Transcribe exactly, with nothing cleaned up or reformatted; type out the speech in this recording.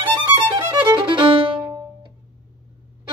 (no speech)